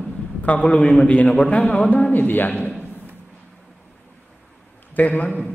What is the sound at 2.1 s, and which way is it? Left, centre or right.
Speech, left.